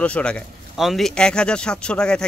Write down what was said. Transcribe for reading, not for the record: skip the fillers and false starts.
টাকায়, অনলি 1700 টাকায়।